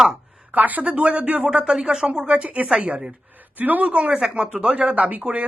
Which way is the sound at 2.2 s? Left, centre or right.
Right.